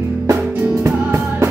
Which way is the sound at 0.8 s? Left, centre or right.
Right.